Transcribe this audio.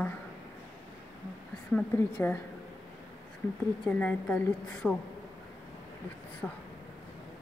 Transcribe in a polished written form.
Посмотрите, смотрите на это лицо. Лицо.